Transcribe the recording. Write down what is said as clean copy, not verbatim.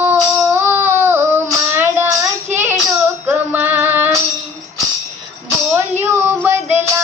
માળા છે ડોકમાં. બોલ્યું બદલા.